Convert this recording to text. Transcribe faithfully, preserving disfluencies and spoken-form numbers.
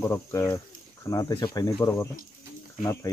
Borok khana teisa phainai borok oro khana phai.